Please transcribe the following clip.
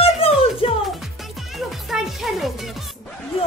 Barbie olacağım. Yok, sen Ken olacaksın. Yok.